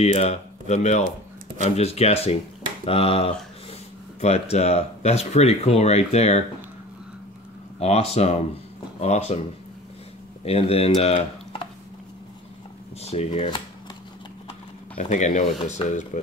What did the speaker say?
The mill. I'm just guessing. But that's pretty cool right there. Awesome. Awesome. And then, let's see here. I think I know what this is, but.